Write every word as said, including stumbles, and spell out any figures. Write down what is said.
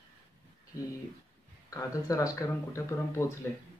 की कागलचं राजकारण कुठेपर्यंत पोहोचलं आहे.